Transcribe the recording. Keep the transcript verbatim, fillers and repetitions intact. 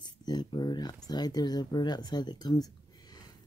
The bird outside. There's a bird outside that comes.